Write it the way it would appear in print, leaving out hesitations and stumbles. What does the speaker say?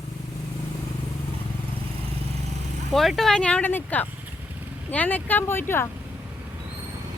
പോയിട്ട് വാ, ഞാൻ അവിടെ നിൽക്കാം. ഞാൻ നിൽക്കാം, പോയിട്ട് വാ.